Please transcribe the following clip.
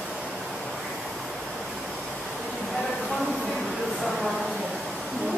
If you had a conflict with someone.